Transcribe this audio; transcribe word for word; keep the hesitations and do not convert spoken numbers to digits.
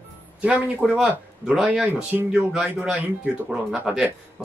ちなみにこれはドライアイの診療ガイドラインっていうところの中で、